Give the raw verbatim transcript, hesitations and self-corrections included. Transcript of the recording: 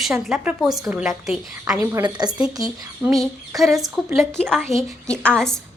सुशांतला propose करू लागते आणि म्हणत असते की मी खरंच खूप लकी आहे की आज.